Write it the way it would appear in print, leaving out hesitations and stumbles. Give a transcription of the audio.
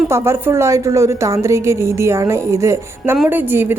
പവർഫുള്ളായിട്ടുള്ള ഒരു താന്ത്രിക രീതിയാണ് ഇത്. നമ്മുടെ ജീവിത